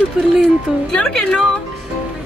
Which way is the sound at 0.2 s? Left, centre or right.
Centre.